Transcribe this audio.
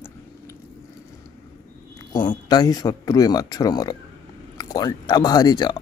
କଣ୍ଟା ହିଁ ଶତ୍ରୁ ଏ ମାଛର ମୋର। କଣ୍ଟା ବାହାରି ଯା।